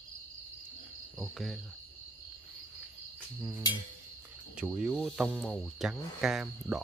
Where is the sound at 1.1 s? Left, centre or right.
Centre.